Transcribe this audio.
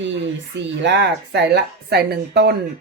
สี่รากใส่ละใส่หนึ่งต้น